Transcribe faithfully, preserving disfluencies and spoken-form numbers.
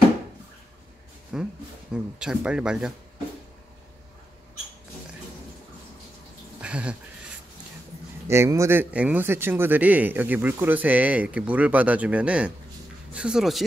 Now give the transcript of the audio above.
응? 응, 잘 빨리 말려. 앵무새, 앵무새 친구들이 여기 물그릇에 이렇게 물을 받아주면은 스스로 씻.